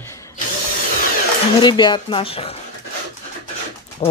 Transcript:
Ребят наших.